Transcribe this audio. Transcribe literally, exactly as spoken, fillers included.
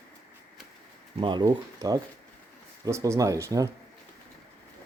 Maluch, tak? Rozpoznajesz, nie?